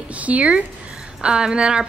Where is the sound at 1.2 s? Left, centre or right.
Right.